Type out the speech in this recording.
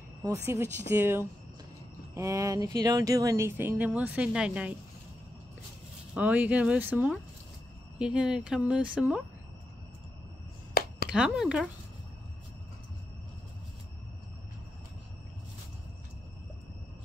We'll see what you do. And if you don't do anything, then we'll say night-night. Oh, you going to move some more? You going to come move some more? Come on, girl.